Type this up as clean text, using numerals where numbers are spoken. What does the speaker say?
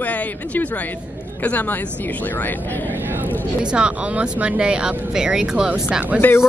Way. And she was right, because Emma is usually right. We saw Almost Monday up very close. That was They were